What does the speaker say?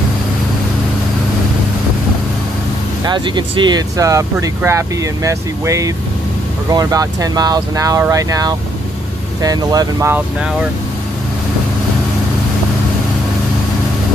As you can see, it's a pretty crappy and messy wave. We're going about 10 miles an hour right now, 10, 11 miles an hour.